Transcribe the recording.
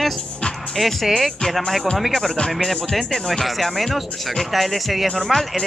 SE, que es la más económica, pero también viene potente, no es que sea menos. Exacto. Está el S10 normal, el